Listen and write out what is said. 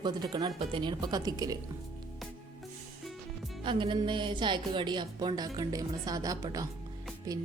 അടുപ്പത്തിട്ടിക്കണ അടുപ്പത്ത് തന്നെയാണ് ഇപ്പോൾ കത്തിക്കൽ. അങ്ങനെ ഇന്ന് ചായക്ക് കടി അപ്പം ഉണ്ടാക്കണ്ടേ, നമ്മൾ സാധാ അപ്പട്ടോ. പിന്നെ.